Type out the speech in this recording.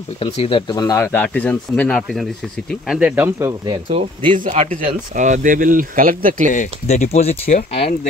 We can see that the artisans, main artisan is sitting and they dump over there. So these artisans, they will collect the clay, they deposit here and they